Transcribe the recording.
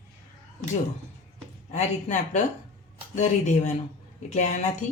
જો આ રીતના આપણે દરી દેવાનું, એટલે આનાથી.